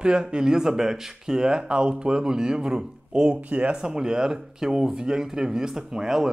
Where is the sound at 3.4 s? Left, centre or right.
Right.